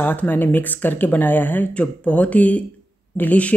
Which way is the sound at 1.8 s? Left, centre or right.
Left.